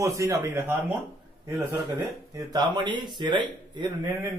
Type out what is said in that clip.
அப்படிங்கிற ஹார்மோன் இதுல சுரக்குது. இது தமனி, சிரை, இது.